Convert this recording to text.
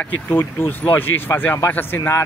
Atitude dos lojistas fazer uma baixa assinada.